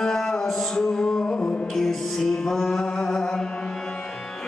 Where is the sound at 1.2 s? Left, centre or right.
Left.